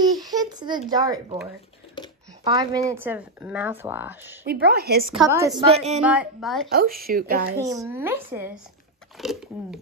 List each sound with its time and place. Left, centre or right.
0.0 s a sound: centre
0.8 s a woman's voice: centre
2.4 s a woman's voice: centre
4.5 s speech: right
5.1 s a woman's voice: centre
6.7 s speech: right
7.5 s a woman's voice: centre